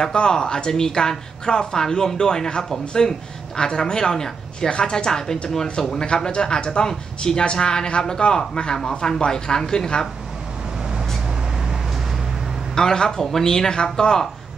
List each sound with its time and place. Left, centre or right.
0.0 s speech: left
4.6 s a woman's voice: left
4.9 s speech: left
6.9 s speech: centre
8.7 s speech: centre
12.7 s speech: centre